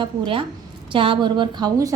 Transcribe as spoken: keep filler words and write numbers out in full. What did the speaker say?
पुऱ्या चहाबरोबर खाऊ.